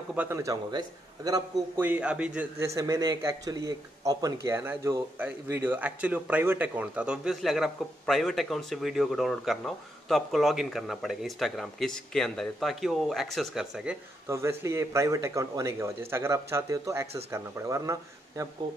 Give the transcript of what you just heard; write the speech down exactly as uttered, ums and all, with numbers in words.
आपको बताना चाहूँगा गाइस, अगर आपको कोई अभी जैसे मैंने एक एक्चुअली एक ओपन किया है ना जो वीडियो, एक्चुअली वो प्राइवेट अकाउंट था, तो ऑब्वियसली अगर आपको प्राइवेट अकाउंट से वीडियो को डाउनलोड करना हो तो आपको लॉगिन करना पड़ेगा इंस्टाग्राम के इसके अंदर, ताकि वो एक्सेस कर सके। तो ऑब्वियसली ये प्राइवेट अकाउंट होने की वजह से अगर आप चाहते हो तो एक्सेस करना पड़ेगा, वरना मैं आपको।